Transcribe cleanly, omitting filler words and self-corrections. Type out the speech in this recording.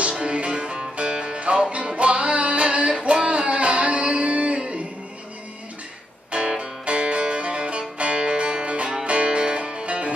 Whiskey, talking white, white.